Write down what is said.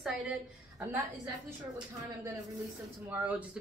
Excited. I'm not exactly sure what time I'm going to release them tomorrow, just